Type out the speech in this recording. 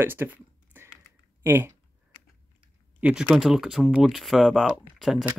It's different. You're just going to look at some wood for about 10 seconds.